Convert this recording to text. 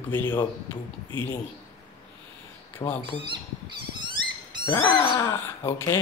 Video of Poop eating. Come on, Poop. Ah, okay.